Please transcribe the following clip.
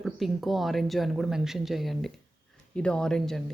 Pink orange అని కూడా mention చేయండి. ఇది ఆరెంజ్ అండి.